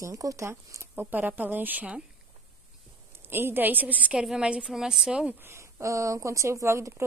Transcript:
5, tá? Vou parar pra lanchar. E daí, se vocês querem ver mais informação, quando sair o vlog do